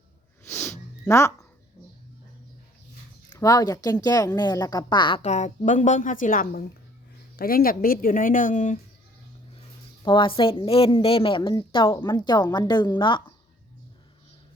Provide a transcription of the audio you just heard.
เนาะ เว้าอยากแจ้งๆแน่แล้วก็ปากก็เบิ่งๆเฮาสิลำมึง ก็ยังอยากบิดอยู่หน่อยหนึง เพราะว่าเส้นเอ็นเด้แม่มันเจาะมันจ่องมันดึงเนาะ